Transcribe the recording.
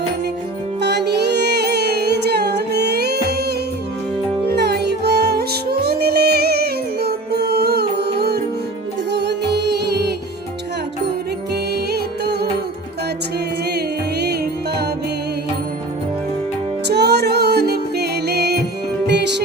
পালিয়ে যাবে, নাইবা শুনলে নুপুর ধ্বনি, ঠাকুরকে তো কাছে পাবে। চরণ পেলে দেশে।